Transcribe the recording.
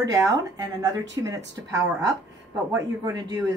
Down and another 2 minutes to power up. But what you're going to do